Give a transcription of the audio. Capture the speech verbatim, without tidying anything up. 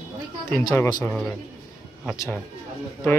তিন চার বছর হবে। আচ্ছা, তো।